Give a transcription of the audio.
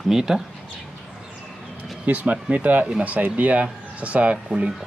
Meter. Hii smart meter inasaidia sasa.